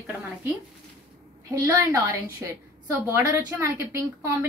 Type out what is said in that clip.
ఇక్కడ మనకి yellow and orange shade. So border వచ్చి మనకి పింక్ కాంబినేషన్.